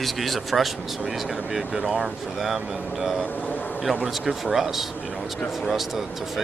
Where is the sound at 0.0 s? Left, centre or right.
Centre.